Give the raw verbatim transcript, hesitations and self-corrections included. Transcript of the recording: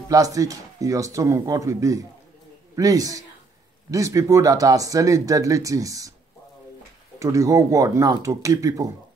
Plastic in your stomach, what will be? Please, these people that are selling deadly things to the whole world now to kill people.